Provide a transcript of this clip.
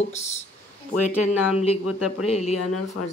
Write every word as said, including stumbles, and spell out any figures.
Books. পোয়েটের নাম লিখবো তারপরে এলিয়ানার।